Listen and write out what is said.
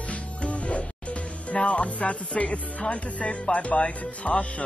Now, I'm sad to say it's time to say bye-bye to Tasha.